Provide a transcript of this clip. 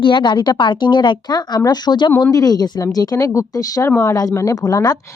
গিয়া গাড়িটা পার্কিংয়ে রাখা আমরা সোজা মন্দিরেই গেছিলাম, যেখানে গুপ্তেশ্বর মহারাজ মানে ভোলানাথ